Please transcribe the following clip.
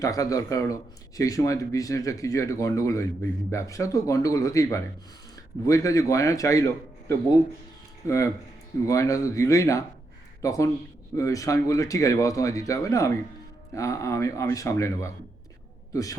টাকার দরকার হলো। সেই সময় তো বিজনেসটা কিছু একটা গণ্ডগোল হয়েছে, ব্যবসা তো গণ্ডগোল হতেই পারে। বউয়ের কাছে গয়না চাইলো, তো বউ গয়না তো দিলই না। তখন স্বামী বললো, ঠিক আছে বাবা, তোমায় দিতে হবে না, আমি সামলে নেবো এখন। তো।